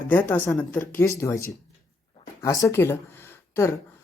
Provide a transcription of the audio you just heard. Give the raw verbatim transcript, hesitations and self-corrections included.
अर्ध्या तासानंतर केस धुवायचे. असं केलं तर.